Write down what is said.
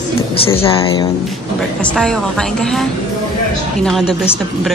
Si Zion. Breakfast tayo. Kakain ka ha? Pinaka the best na breakfast.